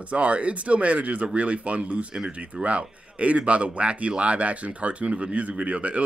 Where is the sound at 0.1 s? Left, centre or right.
Right.